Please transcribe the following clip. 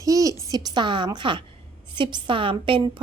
ที่ 13 ค่ะ 13 เป็น